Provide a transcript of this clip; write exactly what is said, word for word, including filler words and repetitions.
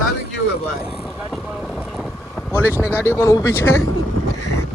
આવી ગયું હે ભાઈ. પોલીસની ગાડી પણ ઊભી છે.